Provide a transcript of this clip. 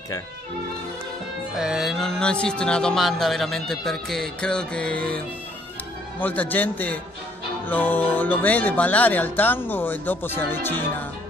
Non esiste una domanda veramente, perché credo che molta gente lo vede ballare al tango e dopo si avvicina.